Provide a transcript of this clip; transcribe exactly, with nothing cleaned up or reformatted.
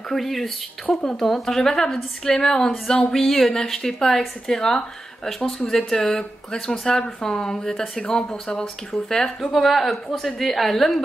Colis, je suis trop contente. Je vais pas faire de disclaimer en disant oui, euh, n'achetez pas, et cetera. Euh, je pense que vous êtes euh, responsable, enfin vous êtes assez grand pour savoir ce qu'il faut faire. Donc on va euh, procéder à l'unboxing.